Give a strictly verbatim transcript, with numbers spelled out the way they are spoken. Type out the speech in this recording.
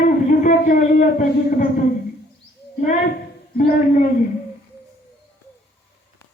Report લઈ લઈએ, પછી ખબર પડશે. નર્સ, બ્લડ લઈ લે.